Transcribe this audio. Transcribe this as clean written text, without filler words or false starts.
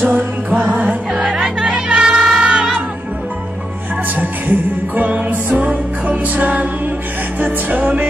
จนกว่า เธอนั้นจะยอม เธอคือความสุขของฉันแต่เธอไม่